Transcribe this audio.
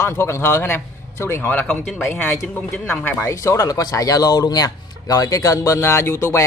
Thành phố Cần Thơ hả anh em. Số điện thoại là 0972 949 527, số đó là có xài Zalo luôn nha. Rồi cái kênh bên YouTube.